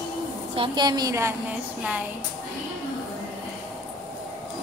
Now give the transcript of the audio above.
Sa Kemi Lanes, may.